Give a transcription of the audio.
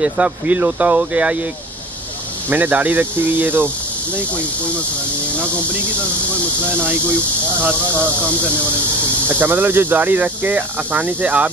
ऐसा फील होता हो कि यार ये मैंने दाढ़ी रखी हुई है तो? नहीं, कोई मसला नहीं है, ना कंपनी की तरफ से कोई मसला है, ना ही कोई साथ काम करने वाले से कोई। अच्छा, मतलब जो दाढ़ी रख के आसानी से आ।